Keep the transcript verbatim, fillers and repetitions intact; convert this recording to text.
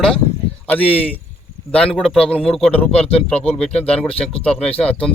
అది దాన్ని కూడా ప్రపోజల్ మూడు కోట్ల రూపాయలతో ప్రపోజల్ పెట్టిన దాన్ని కూడా శంకుస్థాపన చేసిన. అది.